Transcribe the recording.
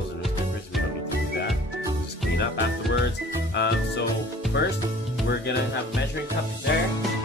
And newspapers, we don't need to do that. We'll just clean up afterwards. So first, we're gonna have a measuring cup there.